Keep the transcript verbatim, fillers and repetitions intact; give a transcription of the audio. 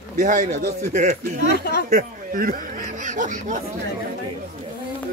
Behind her, just.